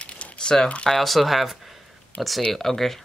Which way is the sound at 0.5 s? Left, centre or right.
Centre.